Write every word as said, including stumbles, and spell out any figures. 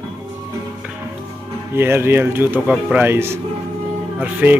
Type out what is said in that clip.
ये है रियल जूतों का प्राइस और फेक।